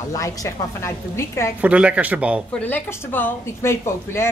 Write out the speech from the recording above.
Like zeg maar vanuit het publiek krijgt. Voor de lekkerste bal. Voor de lekkerste bal, die het meest populair.